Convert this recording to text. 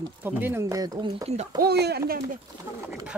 덤비는 게 너무 웃긴다. 오, 예, 안 돼, 안 돼.